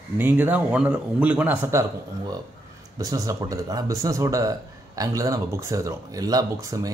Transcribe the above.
நீங்கள் தான் ஓனர், உங்களுக்கு வேணால் அசட்டாக இருக்கும் உங்கள் பிஸ்னஸில் போட்டதுக்கு. ஆனால் பிஸ்னஸோட ஆங்கிள் தான் நம்ம புக்ஸ் எழுதுகிறோம். எல்லா புக்ஸுமே.